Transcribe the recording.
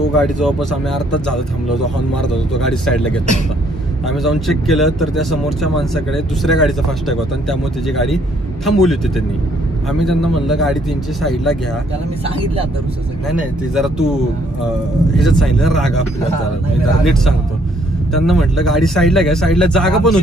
तो गाडी जवळपास आम्ही अर्धाच झालं थांबलो होतो, हॉर्न मारत होतो, तो गाडी साईडला घेत नव्हता. आम्ही जाऊन चेक केलं तर त्या समोरच्या माणसाकडे दुसऱ्या गाडीचा फास्टॅग होता आणि त्यामुळे त्याची गाडी थांबवली होती त्यांनी. आम्ही त्यांना म्हणलं गाडी त्यांची साईडला घ्या. त्याला मी सांगितलं आता ऋषा. नाही नाही, ते जरा तू ह्याच्यात सांगितलं राग आपल्या जरा, मी जरा नीट सांगतो. त्यांना म्हटलं गाडी साईडला घ्या, साईडला जागा पण होती.